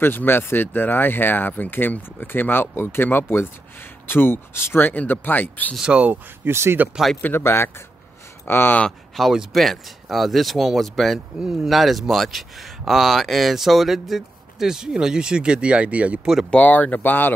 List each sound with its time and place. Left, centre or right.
0.0 s speech: left
5.8 s speech: centre
6.4 s speech: right
7.2 s speech: left
9.1 s speech: centre
16.4 s speech: left